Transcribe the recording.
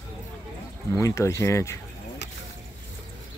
Muita gente.